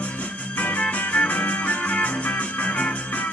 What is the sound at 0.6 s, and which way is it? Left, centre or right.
Music, left.